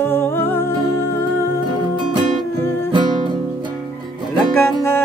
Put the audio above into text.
Walakanga.